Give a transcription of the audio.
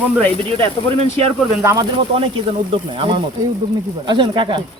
বন্ধুরা, এই ভিডিওটা এত পরিমাণ শেয়ার করবেন যে আমাদের মতো অনেকে যেন উদ্যোগ নেয়, আমার মতো। এই উদ্যোগ নিতে পারে। আসেন কাকা।